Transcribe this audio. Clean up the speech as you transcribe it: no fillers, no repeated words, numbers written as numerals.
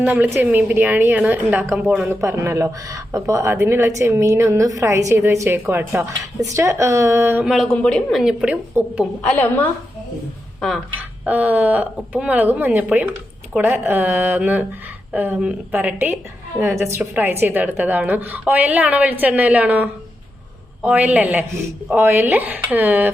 നമ്മൾ ചെമ്മീൻ ബിരിയാണിയാണ് ഉണ്ടാക്കാൻ പോകണമെന്ന് പറഞ്ഞല്ലോ. അപ്പോൾ അതിനുള്ള ചെമ്മീനൊന്ന് ഫ്രൈ ചെയ്ത് വെച്ചേക്കും കേട്ടോ. ജസ്റ്റ് മുളകും പൊടിയും മഞ്ഞപ്പൊടിയും ഉപ്പും, അല്ല അമ്മ? ആ, ഉപ്പും മുളകും മഞ്ഞപ്പൊടിയും കൂടെ ഒന്ന് പുരട്ടി ജസ്റ്റ് ഫ്രൈ ചെയ്തെടുത്തതാണ്. ഓയിലാണോ വെളിച്ചെണ്ണയിലാണോ? ഓയിലല്ലേ? ഓയിലിൽ.